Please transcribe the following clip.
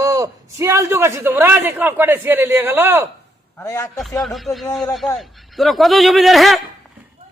শিয়াল যোগ আছে তোমরা যে কটে শিয়ালে নিয়ে গেল। আরে একটা শিয়াল ঢুকতে দিনা এলাকায়। তোরা কত জমিদার? হ্যাঁ।